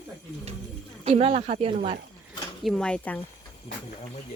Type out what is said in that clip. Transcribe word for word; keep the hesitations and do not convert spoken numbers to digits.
อิ่มแล้วล่ะคะพี่อนุวัฒน์ อิ่มไวจัง กินไปแล้วเมื่อเย็น.